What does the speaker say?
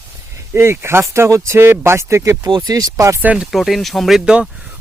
এই ঘাসটা হচ্ছে 22 থেকে 25% প্রোটিন সমৃদ্ধ।